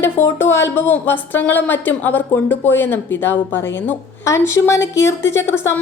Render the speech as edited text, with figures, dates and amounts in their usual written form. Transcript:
Photo ആൽബവും വസ്ത്രങ്ങളും മറ്റും അവർ കൊണ്ടുപോയെന്നും പിതാവ് പറയുന്നു. അൻഷുമാന് കീർത്തിചക്ര.